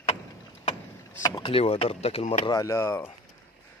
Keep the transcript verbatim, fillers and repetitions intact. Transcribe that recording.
سبق لي وهضرت داك المرة على.